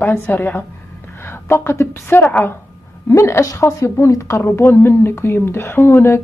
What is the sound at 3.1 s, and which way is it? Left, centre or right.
Speech, left.